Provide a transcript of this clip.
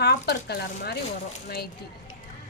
Copper colour மாதிரி வரும் nightie.